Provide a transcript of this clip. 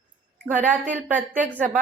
घरातील प्रत्येक.